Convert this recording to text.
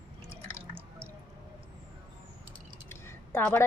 তা আবার।